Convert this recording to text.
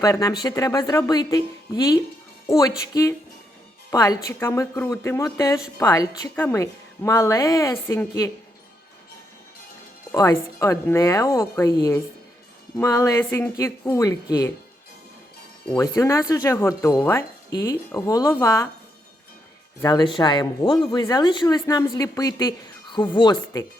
Тепер нам ще треба зробити їй очки. Пальчиками крутимо теж, пальчиками малесенькі. Ось одне око є, малесенькі кульки. Ось у нас уже готова і голова. Залишаємо голову і залишилось нам зліпити хвостик.